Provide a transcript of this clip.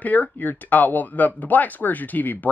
Here, the black square is your TV